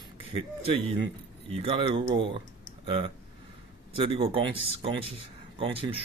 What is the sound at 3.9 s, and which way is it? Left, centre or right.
Speech, right.